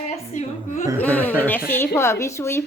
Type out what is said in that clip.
Merci beaucoup. Merci ꞌpi ꞌphọ ꞌpi ꞌsúi.